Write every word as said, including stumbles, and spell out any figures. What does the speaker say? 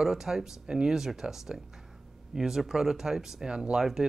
Prototypes and user testing. User prototypes and live data.